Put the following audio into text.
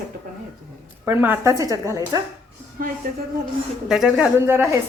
घट्टपणा येतो. पण मग आताच ह्याच्यात घालायचं? हा, त्याच्यात घालून. त्याच्यात घालून जरा हे.